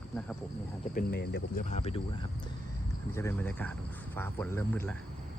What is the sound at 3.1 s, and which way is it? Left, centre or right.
Speech, centre.